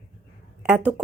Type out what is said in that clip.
এতক্ষণ।